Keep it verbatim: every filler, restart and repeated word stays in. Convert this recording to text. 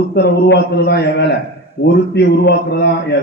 ஒருத்தரை உருவாக்குறது தான் என் வேலை, ஒருத்தியை உருவாக்குறது தான் என்.